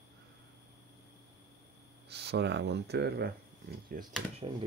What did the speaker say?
Szará van törve, úgyhogy ezt el is engedjük.